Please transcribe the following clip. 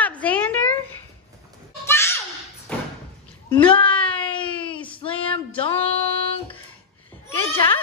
Xander. Nice! Slam dunk. Good job.